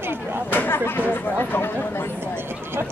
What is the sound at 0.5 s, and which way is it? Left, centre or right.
Speech, left.